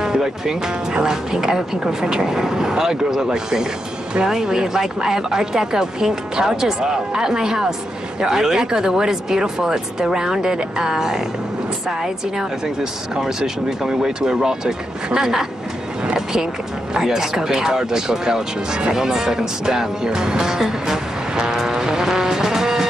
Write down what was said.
You like pink? I love pink. I have a pink refrigerator. I like girls that like pink. Really? Well, you'd like? I have Art Deco pink couches at my house. They're Art Deco. The wood is beautiful. It's the rounded sides, you know. I think this conversation is becoming way too erotic for me. A pink Art Deco couch. Pink Art Deco couches. I don't know if I can stand here.